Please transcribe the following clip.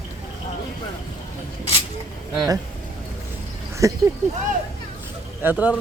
എത്ര?